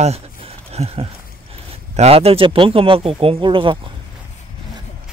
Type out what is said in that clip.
다들 저 벙커 맞고 공 굴러갖고.